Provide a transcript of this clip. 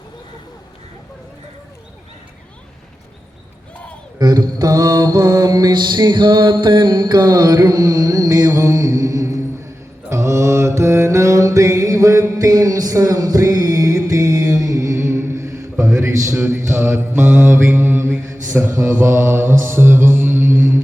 കർത്താവാം മിശിഹാ തൻ കാരുണ്യവും താതനാം ദൈവത്തിൻ സംപ്രീതിയും പരിശുദ്ധാത്മാവിൻ സഹവാസവും.